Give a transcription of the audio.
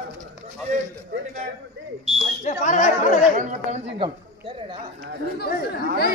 Tamil Singam.